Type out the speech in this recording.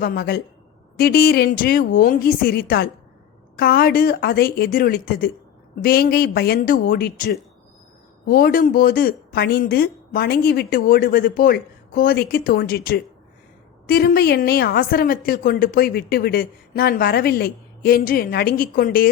மகள் திடீரென்று ஓங்கி சிரித்தாள். காடு அதை எதிரொலித்தது. வேங்கை பயந்து ஓடிற்று. ஓடும்போது பணிந்து வணங்கிவிட்டு ஓடுவது போல் கோதைக்கு தோன்றிற்று. திரும்ப என்னை ஆசிரமத்தில் கொண்டு போய் விட்டுவிடு, நான் வரவில்லை என்று நடுங்கிக் கொண்டே.